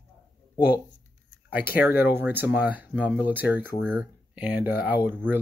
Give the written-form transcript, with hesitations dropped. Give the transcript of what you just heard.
Well, I carried that over into my military career, and I would